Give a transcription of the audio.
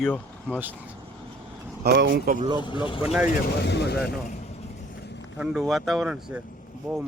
ગયો મસ્ત. હવે હું બ્લોગ બનાવીએ મસ્ત મજાનો. ઠંડુ વાતાવરણ છે બહુ.